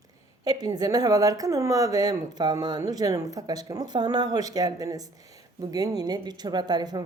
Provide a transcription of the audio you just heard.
Hepinize merhabalar kanalıma ve mutfağıma, Nurcan'ın Mutfak Aşkı mutfağına hoş geldiniz. Bugün yine bir çorba tarifim.